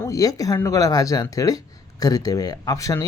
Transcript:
ಏಕೆ ಹಣ್ಣುಗಳ ರಾಜ ಅಂಥೇಳಿ ಕರಿತೇವೆ? ಆಪ್ಷನ್.